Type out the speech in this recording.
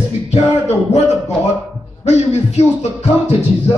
Disregard the word of God, when you refuse to come to Jesus,